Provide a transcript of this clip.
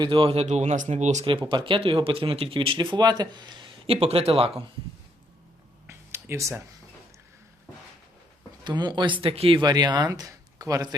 Відеогляду у нас не було скрипу паркету, його потрібно тільки відшліфувати і покрити лаком. І все. Тому ось такий варіант квартири.